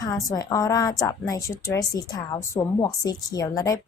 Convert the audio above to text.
ภาสวยออร่าจับในชุดเดรสสีขาว สวมหมวกสีเขียว และได้